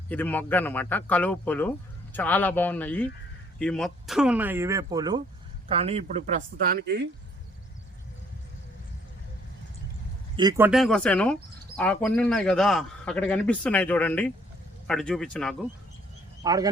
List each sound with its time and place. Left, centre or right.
0.1 s a man's voice: centre; by 7.1 s right
10.3 s speech: centre
10.7 s a man's voice: centre
16.4 s speech: centre